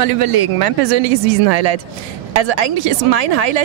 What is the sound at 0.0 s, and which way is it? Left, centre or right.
Speech, right.